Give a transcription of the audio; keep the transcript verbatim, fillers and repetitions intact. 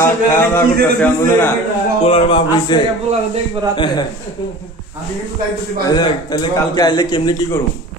খাওয়া দাওয়া করতেছে, না পোলার বাপ হইছে। তাহলে কালকে আইলে কেমনে কি করবো?